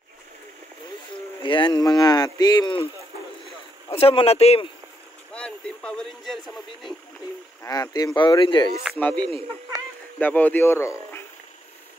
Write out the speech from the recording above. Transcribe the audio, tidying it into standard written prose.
Ayan mga team. Unsa mo na team? Man, Team Power Ranger sa Mabini. Ah, Team Power Rangers Mabini. Davao de Oro.